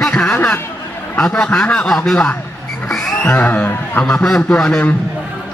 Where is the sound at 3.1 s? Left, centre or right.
Left.